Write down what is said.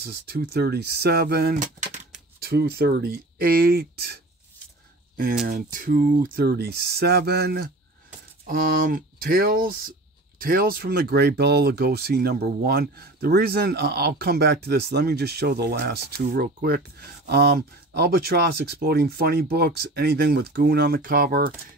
This is 237, 238, and 237. Tales from the Grave, Bela Lugosi, number 1. The reason, I'll come back to this, let me just show the last two real quick. Albatross Exploding Funny Books, anything with Goon on the cover.